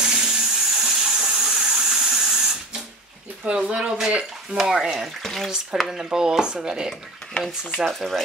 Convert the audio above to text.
You put a little bit more in. I just put it in the bowl so that it rinses out the rice.